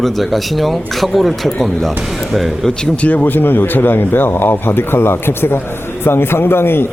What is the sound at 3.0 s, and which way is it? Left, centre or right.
Speech, left.